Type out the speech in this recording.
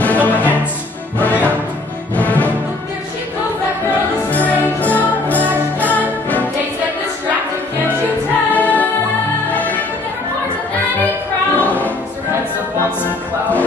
The baguettes, hurry up! Look, there she goes, that girl is strange, no question. Dazed and distracted, can't you tell? Never part of any crowd. Her head's up on some cloud.